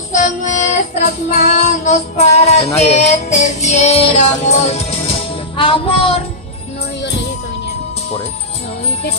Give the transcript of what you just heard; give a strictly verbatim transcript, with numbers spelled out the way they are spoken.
En nuestras manos para que te diéramos amor. No, yo le dije que viniera. ¿Por eso? No, dije.